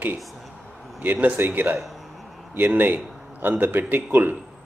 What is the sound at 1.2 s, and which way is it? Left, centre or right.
A man's voice, right.